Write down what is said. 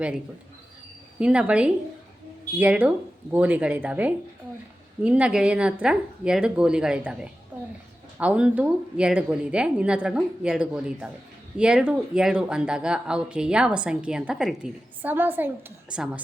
Very good. ನಿನ್ನ ಬಳಿ ಎರಡು ಗೋಲಿಗಳಿದ್ದಾವೆ. ನಿನ್ನ ಗೆಳೆಯನ ಹತ್ರ ಎರಡು ಗೋಲಿಗಳಿದ್ದಾವೆ. ಅವನದು ಎರಡು ಗೋಲಿ ಇದೆ, ನಿನ್ನ ಹತ್ರನೂ ಎರಡು ಗೋಲಿ ಇದ್ದಾವೆ. ಎರಡು ಎರಡು ಅಂದಾಗ ಅವಕ್ಕೆ ಯಾವ ಸಂಖ್ಯೆ ಅಂತ ಕರಿತೀವಿ? ಸಮ ಸಂಖ್ಯೆ. ಸಮ.